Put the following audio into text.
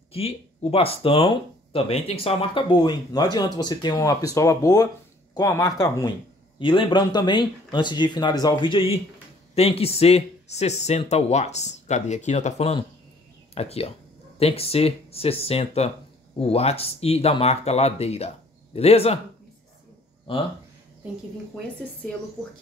Que o bastão também tem que ser uma marca boa, hein? Não adianta você ter uma pistola boa com a marca ruim. E lembrando também, antes de finalizar o vídeo aí, tem que ser 60 watts. Cadê? Aqui não tá falando? Aqui, ó. Tem que ser 60 watts e da marca Ladeira. Beleza? Hã? Tem que vir com esse selo porque